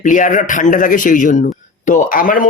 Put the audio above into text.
প্লেয়াররা ঠান্ডা থাকে সেই জন্য। তো আমার।